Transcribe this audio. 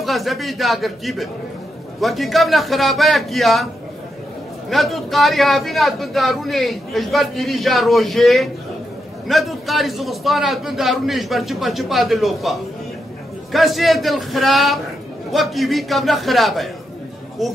Xezebê dagirtî bin. Wekî kevne xirabeyekî ya, ne tu dikarî havîna di bin darûnê ji ber tîrîja rojê, ne tu dikarî zivistana di bin darûnê ji ber çipa çipa dilopa. Kesê dilxirab wekî wî kevne xirabe ye. Û.